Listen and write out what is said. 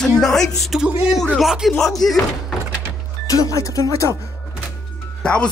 A knife, stupid! Dude. Lock it, lock it! Turn the lights up, turn the lights up. That was